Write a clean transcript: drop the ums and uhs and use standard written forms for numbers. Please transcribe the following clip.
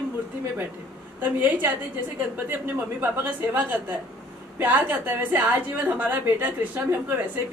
मूर्ति में बैठे। तो हम यही चाहते हैं जैसे गणपति अपने मम्मी पापा का सेवा करता है, प्यार करता है, वैसे आजीवन हमारा बेटा कृष्णा भी हमको वैसे ही।